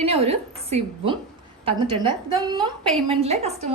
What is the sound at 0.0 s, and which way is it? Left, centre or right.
A woman's voice, centre.